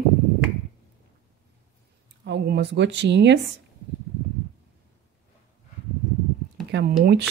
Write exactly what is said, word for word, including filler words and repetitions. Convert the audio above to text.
Algumas gotinhas. Fica muito